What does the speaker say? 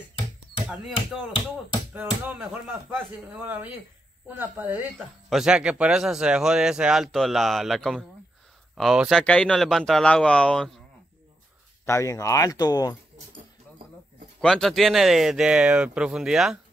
Anillo en todos los tubos, pero no, mejor más fácil, mejor albañil, una paredita. O sea que por eso se dejó de ese alto la coma. O sea que ahí no les va a entrar el agua. Está bien alto. ¿Cuánto tiene de profundidad?